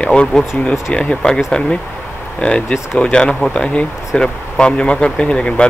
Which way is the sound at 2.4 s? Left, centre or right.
Centre.